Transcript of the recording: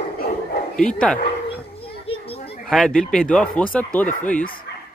Eita! A raia dele perdeu a força toda, foi isso.